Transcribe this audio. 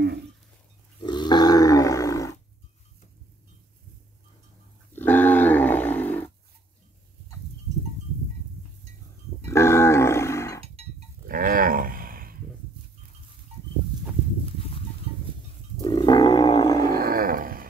(no speech)